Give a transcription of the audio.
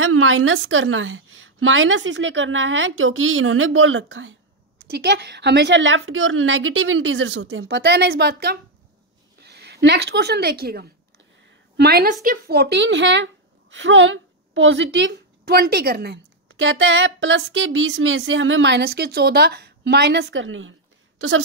Minus करना है। Minus इसलिए करना है क्योंकि इन्होंने बोल रखा है, ठीक है। हमेशा लेफ्ट की ओर नेगेटिव इंटीजर्स होते हैं, पता है ना इस बात का। नेक्स्ट क्वेश्चन देखिएगा, माइनस के 14 है फ्रॉम पॉजिटिव 20 करना है। कहता है प्लस के 20 में से हमें माइनस के 14 माइनस करने हैं। तो सबसे